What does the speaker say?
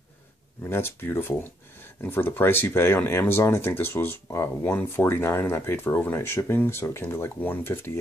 I mean, that's beautiful. And for the price you pay on Amazon, I think this was $149, and I paid for overnight shipping, so it came to like $158.